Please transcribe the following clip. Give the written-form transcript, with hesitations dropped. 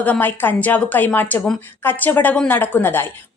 വ്യാപകമായി കഞ്ചാവ് കൈമാറ്റവും കച്ചവടവും നടക്കുന്നതായി.